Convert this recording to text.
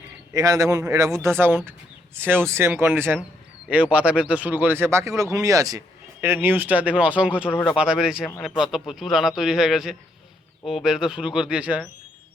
এখানে দেখুন এটা বুদ্ধা সাউন্ড, সেও সেম কন্ডিশন, এও পাতা বেরোতে শুরু করেছে, বাকিগুলো ঘুমিয়ে আছে। এটা নিউজটা দেখুন, অসংখ্য ছোটো ছোটো পাতা বেরিয়েছে, মানে প্রচুর রানা তৈরি হয়ে গেছে, ও বেরোতে শুরু করে দিয়েছে।